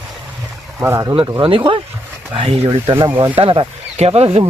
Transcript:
મારા આઢુને ઢોરો નહીં કોઈ ભાઈ જોડી તને મોનતા નતા કહેતા હતા.